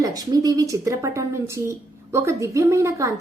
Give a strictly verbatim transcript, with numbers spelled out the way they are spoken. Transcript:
లక్ష్మీదేవి చిత్రపటం నుంచి ఒక దివ్యమైన కాంతి.